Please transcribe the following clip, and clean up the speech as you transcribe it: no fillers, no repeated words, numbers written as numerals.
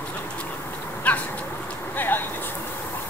那是这样一个穷地方。